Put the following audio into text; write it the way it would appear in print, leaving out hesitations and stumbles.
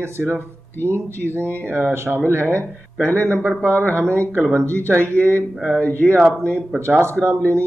सिर्फ 3 चीज़ें शामिल हैं। पहले नंबर पर हमें कलौंजी चाहिए, ये आपने 50 ग्राम लेनी।